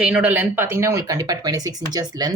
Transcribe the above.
செயினோட length பார்த்தீங்கன்னா உங்களுக்கு கண்டிப்பாக 26 இன்ச்சஸ் லென்த்.